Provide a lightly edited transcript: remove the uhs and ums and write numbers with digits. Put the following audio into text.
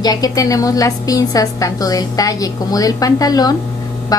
Ya que tenemos las pinzas tanto del talle como del pantalón,